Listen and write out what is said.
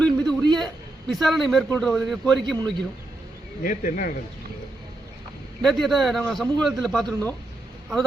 மீது உரிய விசாரணை மேற்கொள்கிற கோரிக்கையை முன்வைக்கிறோம். நேற்று என்ன நடந்துச்சு? நேற்று அதை நாங்கள் சமூக வலைதளத்தில் பார்த்துருந்தோம். அதாவது.